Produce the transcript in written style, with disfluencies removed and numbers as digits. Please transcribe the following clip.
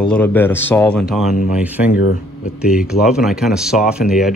A little bit of solvent on my finger with the glove, and I kind of soften the edge.